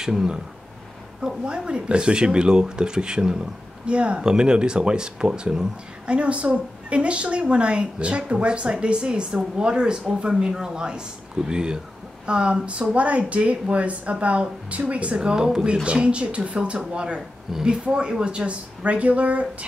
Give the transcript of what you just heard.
But why would it be so? Especially Below the friction, you know. Yeah. But many of these are white spots, you know. I know. So initially when I checked the website, they say it's the water is over mineralized. Could be, yeah. So what I did was about 2 weeks ago, we changed it to filtered water. Before it was just regular.